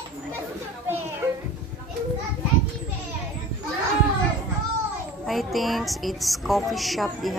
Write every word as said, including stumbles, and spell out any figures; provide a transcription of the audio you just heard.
Mister Bear. It's a teddy bear. I think it's coffee shop diha.